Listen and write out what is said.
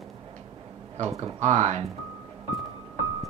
Oh, come on.